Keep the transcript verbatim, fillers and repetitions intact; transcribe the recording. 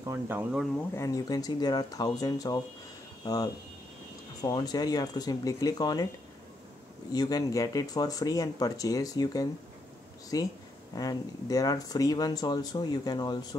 On download mode, and you can see there are thousands of uh, fonts here. You have to simply click on it. You can get it for free and purchase, you can see, and there are free ones also. You can also